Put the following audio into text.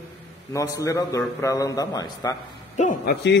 no acelerador para ela andar mais, tá? Então, aqui.